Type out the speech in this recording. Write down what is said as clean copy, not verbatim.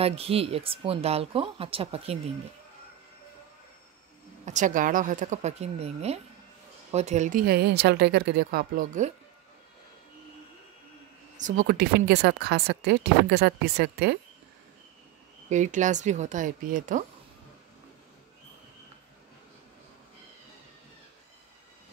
घी एक स्पून डाल को अच्छा पकीन देंगे, अच्छा गाढ़ा होता तक पकीन देंगे। बहुत हेल्दी है ये, इंशाल्लाह ट्राई करके देखो आप लोग। सुबह को टिफ़िन के साथ खा सकते हैं, टिफ़िन के साथ पी सकते हैं, वेट लॉस भी होता है पिए तो।